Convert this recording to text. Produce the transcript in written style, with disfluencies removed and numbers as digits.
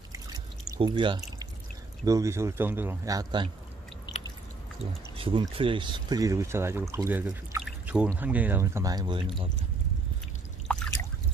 고기가 놀기 좋을 정도로 약간 죽은 풀, 숲을 이루고 있어가지고 고기가 좋은 환경이다 보니까 많이 모여있는 것 같다.